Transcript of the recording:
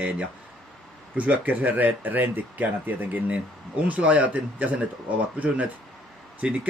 Ja pysyä rentikkäänä tietenkin, niin Unsliatin jäsenet ovat pysyneet.